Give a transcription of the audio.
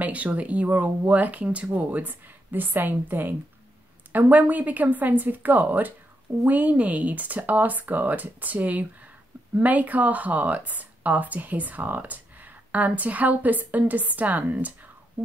Make sure that you are all working towards the same thing. And when we become friends with God, we need to ask God to make our hearts after his heart and to help us understand.